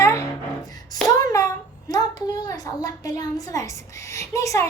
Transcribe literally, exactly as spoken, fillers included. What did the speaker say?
Sonra ne yapılıyorlarsa Allah belanızı versin. Neyse.